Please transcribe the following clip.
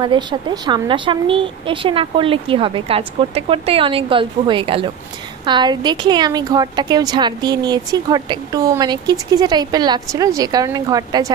তোমাদের সাথে সামনাসামনি এসে না করলে কি হবে, কাজ করতে করতেই অনেক গল্প হয়ে গেল। আর দেখলে আমি ঘরটাকেও ঝাড় দিয়ে নিয়েছি। ঘরটা একটু মানে কিচকিচে টাইপের লাগছিলো, যে কারণে ঘরটা।